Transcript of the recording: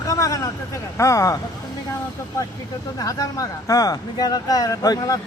का मागा ना तसं काय? हां हां मग तुम्ही काय म्हणतो, 500 तुम्ही 1000 मागा. मी द्यायला तयार आहे, पण मला.